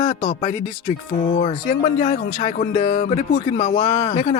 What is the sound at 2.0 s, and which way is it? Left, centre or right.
Speech, left.